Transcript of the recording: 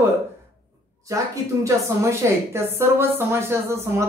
ज्या की तुमच्या समस्या आहेत त्या सर्व समस्याचं समाधान.